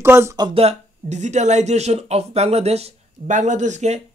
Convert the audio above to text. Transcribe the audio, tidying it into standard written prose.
Because of the digitalization of Bangladesh, বাংলাদেশকে।